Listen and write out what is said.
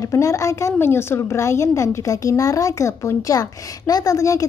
Benar akan menyusul Brian dan juga Kinara ke puncak. Nah, tentunya kita